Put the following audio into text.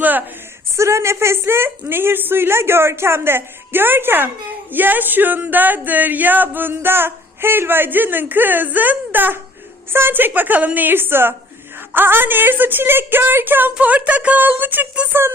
Sıra Nefes'le Nehir Su'yla Görkem'de. Görkem ya şundadır ya bunda, helvacının kızında. Sen çek bakalım Nehir Su. Aa, Nehir Su çilek, Görkem portakallı çıktı sana.